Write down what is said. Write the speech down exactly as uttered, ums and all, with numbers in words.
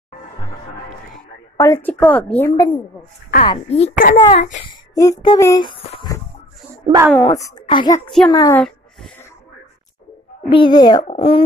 Hola chicos, bienvenidos a mi canal. Esta vez vamos a reaccionar video un.